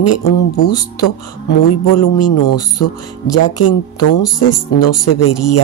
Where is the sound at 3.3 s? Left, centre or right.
Left.